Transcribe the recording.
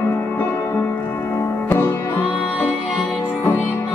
I had a dream.